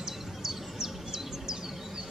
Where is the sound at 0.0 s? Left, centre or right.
Centre.